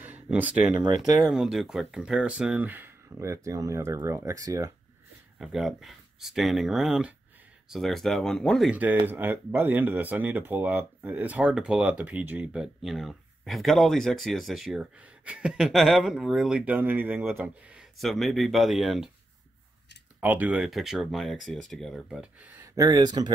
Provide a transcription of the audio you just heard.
We'll stand him right there, and we'll do a quick comparison with the only other real Exia I've got standing around. So there's that one. One of these days, by the end of this, I need to pull out, it's hard to pull out the PG, but, you know, I've got all these Exias this year. I haven't really done anything with them. So maybe by the end, I'll do a picture of my Exias together. But there he is compared.